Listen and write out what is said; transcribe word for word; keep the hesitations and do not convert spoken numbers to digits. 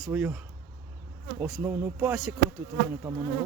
Свою основну пасіку. Тут у мене там воно.